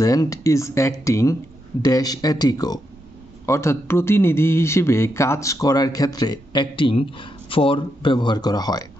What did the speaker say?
Is acting dash Atico, অর্থাৎ প্রতিনিধি হিসেবে কাজ করার ক্ষেত্রে অ্যাক্টিং ফর ব্যবহার করা হয়।